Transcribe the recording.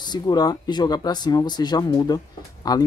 Segurar e jogar para cima, você já muda a linguagem.